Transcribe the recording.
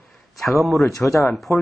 작업물을 저장한.